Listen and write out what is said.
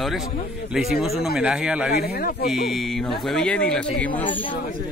Le hicimos un homenaje a la Virgen y nos fue bien y la seguimos.